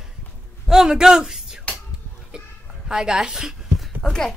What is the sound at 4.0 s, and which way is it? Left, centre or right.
Speech, centre.